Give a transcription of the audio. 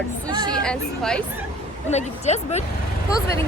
Sushi and Spice. Buna gideceğiz. Böyle poz verin.